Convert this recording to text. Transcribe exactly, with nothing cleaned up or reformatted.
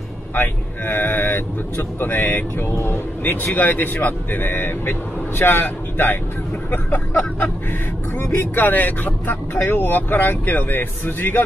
はい、えー、っと、ちょっとね、今日寝違えてしまってね、めっちゃ痛い。首かね、肩かようわからんけどね、筋が。